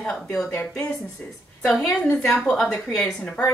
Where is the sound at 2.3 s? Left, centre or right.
Centre.